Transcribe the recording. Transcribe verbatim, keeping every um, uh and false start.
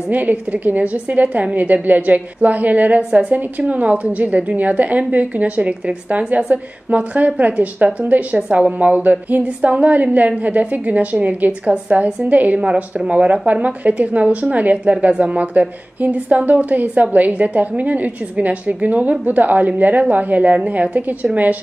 Elektrik enerjisi ilə təmin edə biləcək. Layihələrə əsasən iki min on altıncı ildə dünyada ən böyük günəş elektrik stansiyası Madhya Pradesh ştatında işə salınmalıdır. Hindistanlı alimlərin hədəfi günəş energetikası sahəsində elmi araşdırmalar aparmaq və texnoloji nailiyyətlər qazanmaqdır. Hindistanda orta hesabla ildə təxminən üç yüz günəşli gün olur. Bu da alimlərə layihələrini həyata keçirməyə